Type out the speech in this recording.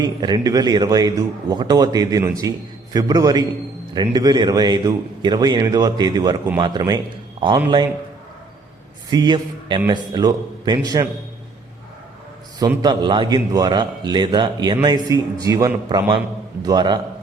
2025 1వ తేదీ నుంచి ఫిబ్రవరి 2025 28వ తేదీ వరకు మాత్రమే ఆన్లైన్ సిఎఫ్ఎంఎస్లో పెన్షన్ సొంత లాగిన్ ద్వారా లేదా ఎన్ఐసి జీవన్ ప్రమాణ్ ద్వారా.